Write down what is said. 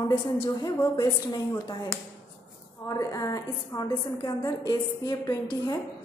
Foundation जो है वो वेस्ट नहीं होता है। और इस फाउंडेशन के अंदर SPF 20 है।